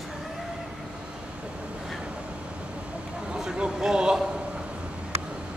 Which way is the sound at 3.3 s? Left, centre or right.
Centre.